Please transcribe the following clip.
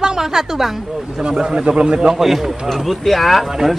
Bang, satu bang. Bisa 15 menit 20 menit doang kok ya. Berebut ya.